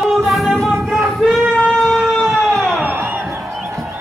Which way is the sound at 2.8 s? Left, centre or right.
Right.